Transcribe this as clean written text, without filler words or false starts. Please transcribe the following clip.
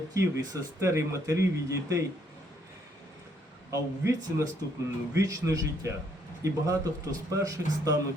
І сестер, і матерів, і дітей, а у віці наступному вічне життя. І багато хто з перших стануть.